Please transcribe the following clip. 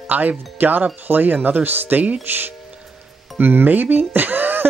I've gotta play another stage? Maybe?